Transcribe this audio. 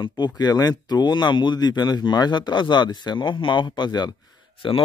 Porque ela entrou na muda de penas mais atrasada. Isso é normal, rapaziada. Isso é normal.